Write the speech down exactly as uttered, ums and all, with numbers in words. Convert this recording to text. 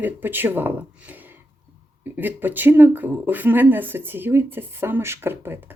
Відпочивала. Відпочинок в мене асоціюється саме з шкарпетками.